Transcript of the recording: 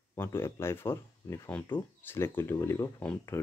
Want to apply for, আপুনি ফৰ্মটো select কৰি ল'ব লাগিব, ফৰ্ম।